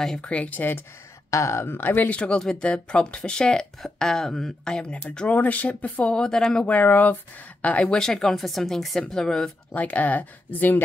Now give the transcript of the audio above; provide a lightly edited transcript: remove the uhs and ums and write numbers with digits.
I have created. I really struggled with the prompt for ship. I have never drawn a ship before that I'm aware of. I wish I'd gone for something simpler of like a zoomed